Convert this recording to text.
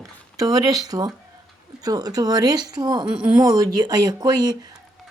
Товариство молоді, а якої.